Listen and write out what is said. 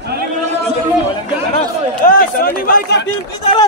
सनी भाई का टीम किधर है?